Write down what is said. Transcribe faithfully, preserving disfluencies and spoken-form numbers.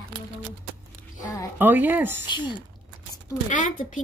Little uh, Oh, yes. Tree. It's blue. I have the pink.